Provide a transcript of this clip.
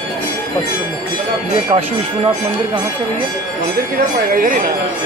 पश्चिम मुखी। ये काशी विश्वनाथ मंदिर कहाँ से भैया? मंदिर किधर पड़ेगा? इधर ही ना।